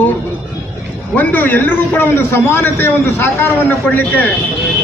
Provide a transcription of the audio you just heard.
ಒಂದು ಎಲ್ರಿಗೂ ಕೂಡ ಒಂದು ಸಮಾನತೆಯ ಒಂದು ಸಹಕಾರವನ್ನು ಕೊಡಲಿಕ್ಕೆ.